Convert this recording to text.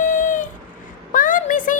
பான்மிசை.